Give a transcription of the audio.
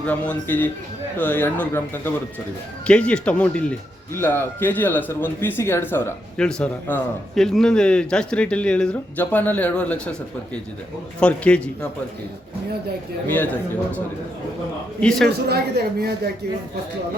Gram, 1 KG 200 gram ತನಕ ಬರುತ್ತೆ sir ಇದು. ಕೆಜಿ ಎಷ್ಟು ಅಮೌಂಟ್ ಇಲ್ಲಿ? ಇಲ್ಲ, ಕೆಜಿ ಅಲ್ಲ ಸರ್, ಒಂದು ಪೀಸಿಗೆ 2000. 2000. ಹಾಂ. ಎಲ್ಲಿ ಇನ್ನೊಂದು ಜಾಸ್ತಿ ರೇಟಲ್ಲಿ ಹೇಳಿದರು? ಜಪಾನಲ್ಲಿ 2.5 ಲಕ್ಷ sir per KG ಇದೆ. For KG? ಹಾಂ, ಪರ್ ಕೆಜಿ. ಮಿಯಾಜಾಕಿ, ಹೌದು ಸರ್ ಇದು. ಈ ಸೈಡ್. ಆಗಿದೆ ಮಿಯಾಜಾಕಿ ಫಸ್ಟ್.